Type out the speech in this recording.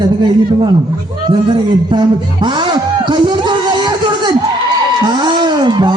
അത് കഴിഞ്ഞിട്ട് വേണം. ഇതെന്താ എട്ടാമത്? ആ, കയ്യെടുത്ത് കയ്യെടുത്ത് കൊടുക്കാൻ. ആ.